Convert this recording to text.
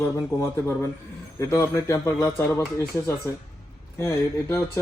পারবেন, কমাতে পারবেন। এটাও আপনার টেম্পার গ্লাস, চারপাশে এসএস আছে। হ্যাঁ, এটা হচ্ছে।